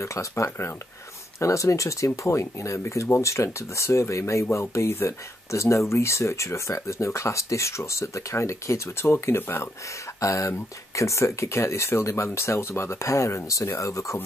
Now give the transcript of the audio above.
Class background. And that's an interesting point, you know, because one strength of the survey may well be that there's no researcher effect, there's no class distrust, that the kind of kids we're talking about can get this filled in by themselves or by their parents, and it overcome.